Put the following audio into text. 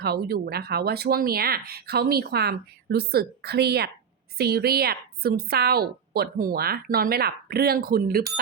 เขาอยู่นะคะ ว่าช่วงเนี้ยเขามีความรู้สึกเครียด ซีเรียส ซึมเศร้า ปวดหัว นอนไม่หลับเรื่องคุณหรือเปล่า